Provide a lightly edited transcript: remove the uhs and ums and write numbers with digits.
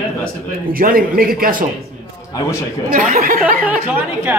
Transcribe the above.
Johnny, make a castle. I wish I could. Johnny.